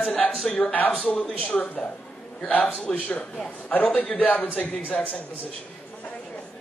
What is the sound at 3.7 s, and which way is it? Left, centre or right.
Speech, left.